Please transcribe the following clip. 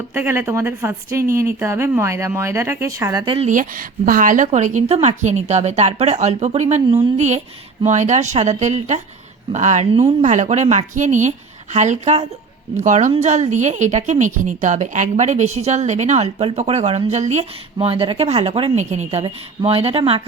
করতে গেলে তোমাদের ফার্স্টেই নিয়ে নিতে হবে ময়দা। ময়দাটাকে সাদা তেল দিয়ে ভালো করে কিন্তু মাখিয়ে নিতে হবে। তারপরে অল্প পরিমাণ নুন দিয়ে ময়দার সাদা তেলটা আর নুন ভালো করে মাখিয়ে নিয়ে হালকা গরম জল দিয়ে এটাকে মেখে নিতে হবে। একবারে বেশি জল দেবে না, অল্প অল্প করে গরম জল দিয়ে ময়দাটাকে ভালো করে মেখে নিতে হবে। ময়দাটা মাখা।